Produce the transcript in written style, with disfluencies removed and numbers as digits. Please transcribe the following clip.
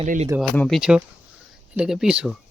લઈ લીધો હાથમાં પીછો, એટલે કે પીછો.